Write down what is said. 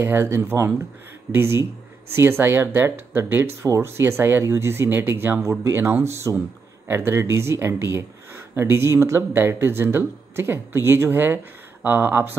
Has informed DG CSIR that the dates for CSIR UGC NET exam would be announced soon at the rate DG NTA। DG मतलब director general, ठीक है। तो ये जो है आप।